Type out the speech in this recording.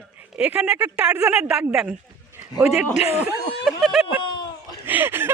এখানে একটা টারজানের ডাক দেন, ওই যে।